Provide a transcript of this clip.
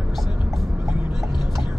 7th. The United Healthcare.